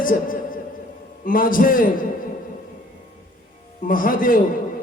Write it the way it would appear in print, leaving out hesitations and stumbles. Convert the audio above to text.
माझे महादेव.